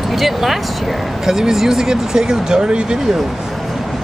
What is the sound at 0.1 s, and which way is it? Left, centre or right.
Speech, centre.